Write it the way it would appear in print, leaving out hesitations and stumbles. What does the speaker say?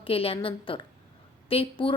केल्यानंतर ते पूर्ण.